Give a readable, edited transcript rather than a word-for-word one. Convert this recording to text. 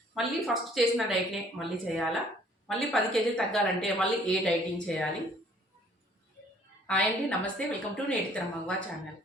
మళ్ళీ ఫస్ట్ చేసిన డైట్నే మళ్ళీ చేయాలా? మళ్ళీ 10 కేజీలు తగ్గాలంటే మళ్ళీ ఏ డైటింగ్ చేయాలి? హాయ్ అండి, నమస్తే. Welcome to నేటి తరం మగువా ఛానల్.